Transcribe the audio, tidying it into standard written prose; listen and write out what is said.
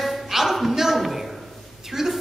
Out of nowhere, through the